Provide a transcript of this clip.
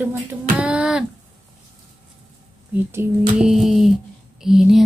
Teman-teman. Widih, ini.